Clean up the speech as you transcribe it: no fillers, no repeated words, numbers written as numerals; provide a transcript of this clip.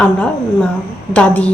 আমরা দাদি।